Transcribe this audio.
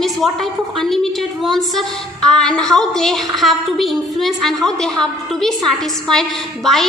Means what type of unlimited wants and how they have to be influenced and how they have to be satisfied by.